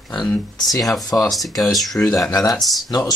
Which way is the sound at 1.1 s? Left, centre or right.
Left.